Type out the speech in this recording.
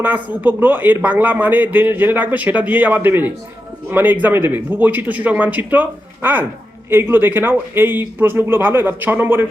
উপগ্রহ, এর বাংলা মানে জেনে রাখবে, সেটা দিয়েই আবার দেবে, মানে এক্সামে দেবে। ভূবৈচিত্র্য সূচক মানচিত্র, আর এইগুলো দেখে নাও, এই প্রশ্নগুলো ভালো। এবার 6 নম্বরের।